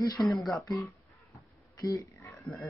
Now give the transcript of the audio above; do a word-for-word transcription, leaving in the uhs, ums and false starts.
Nim gapi ki.